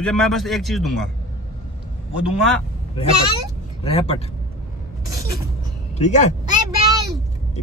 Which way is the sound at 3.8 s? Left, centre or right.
Centre.